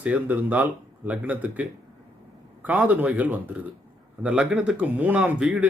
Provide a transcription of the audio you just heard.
சேர்ந்திருந்தால் லக்னத்துக்கு காது நோய்கள் வந்துடுது. அந்த லக்னத்துக்கு 3ஆம் வீடு.